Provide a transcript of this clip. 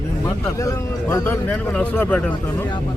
మాట్లాడతాను వాళ్ళతో. నేను కూడా నర్సరావుపేట వెళ్తాను.